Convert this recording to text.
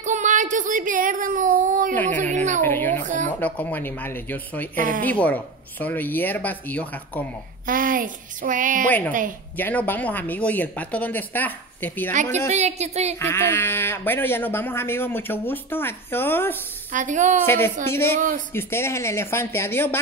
Comal, yo soy verde, no, yo no soy una pero yo hoja. No como animales, yo soy herbívoro. Solo hierbas y hojas como. Ay, qué suerte. Bueno, ya nos vamos, amigos. ¿Y el pato dónde está? Despidámonos. Aquí estoy, aquí estoy, aquí estoy. Ah, bueno, ya nos vamos, amigos. Mucho gusto. Adiós. Adiós. Se despide adiós. De ustedes el elefante. Adiós, bye.